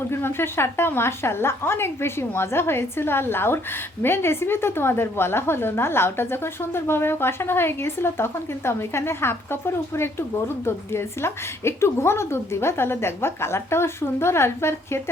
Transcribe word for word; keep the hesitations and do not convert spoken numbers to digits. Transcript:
মুরগির মাংসের স্বাদটা মাশাআল্লাহ অনেক বেশি মজা হয়েছিল। আর লাউর মেন রেসিপি তো তোমাদের বলা হলো না। লাউটা যখন সুন্দরভাবে কষানো হয়ে গিয়েছিল তখন কিন্তু আমি এখানে হাফ কাপের উপরে একটু গরুর দুধ দিয়েছিলাম। একটু ঘন দুধ দিবা, তাহলে দেখবা কালারটাও সুন্দর আসবে আর খেতে।